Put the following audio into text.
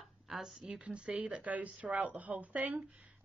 as you can see, that goes throughout the whole thing.